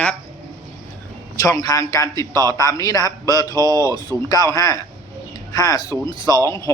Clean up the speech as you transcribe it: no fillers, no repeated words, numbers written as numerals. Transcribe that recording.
ครับ ช่องทางการติดต่อตามนี้นะครับ เบอร์โทร 095 502